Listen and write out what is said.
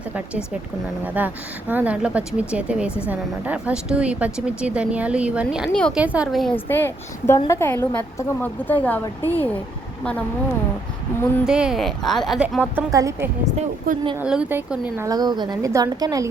Cut చేసి పెట్టుకున్నాను కదా, దాంట్లో పచ్చిమిర్చి అయితే వేసేసాను అనమాట. ఫస్ట్ ఈ పచ్చిమిర్చి, ధనియాలు ఇవన్నీ అన్నీ ఒకేసారి వేసేస్తే దొండకాయలు మెత్తగా మగ్గుతాయి కాబట్టి మనము ముందే అదే మొత్తం కలిపేసేస్తే కొన్ని నలుగుతాయి, కొన్ని నలగవు కదండి. దొండకాయ.